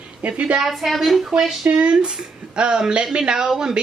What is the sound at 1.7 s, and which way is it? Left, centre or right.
A man's voice, right.